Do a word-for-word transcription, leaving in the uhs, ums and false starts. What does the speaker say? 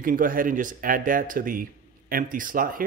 You can go ahead and just add that to the empty slot here.